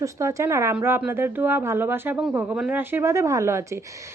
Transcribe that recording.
সুস্থ আছেন। আর আমরাও আপনাদের দোয়া, ভালোবাসা এবং ভগবানের আশীর্বাদে ভালো আছি।